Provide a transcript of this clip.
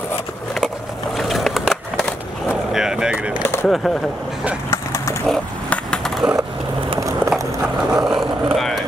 Yeah, negative. All right.